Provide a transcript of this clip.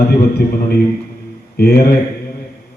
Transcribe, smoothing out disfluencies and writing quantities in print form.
ജനാധിപത്യ മുന്നണിയും ഏറെ.